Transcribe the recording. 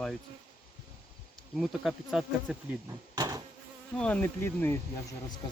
Тому така підсадка — це плідний. Ну а неплідний я вже розказав.